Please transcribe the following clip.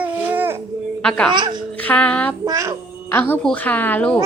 เอาก่อ ครับ เอาหื้อภูคาลูก